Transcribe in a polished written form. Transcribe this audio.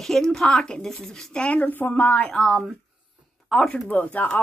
Hidden pocket. This is standard for my altered books. I